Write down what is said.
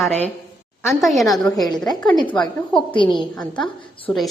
ಅಂತ ಏನಾದರೂ ಹೇಳಿದ್ರೆ ಖಂಡಿತವಾಗಿಯೂ ಹೋಗ್ತೀನಿ ಅಂತ ಸುರೇಶ್.